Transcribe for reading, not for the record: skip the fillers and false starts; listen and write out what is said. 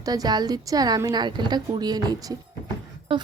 জাল দিচ্ছে আর আমি নারকেলটা কুড়িয়ে নিচ্ছি। তো।